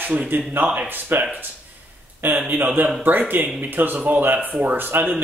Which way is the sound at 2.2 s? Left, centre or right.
Right.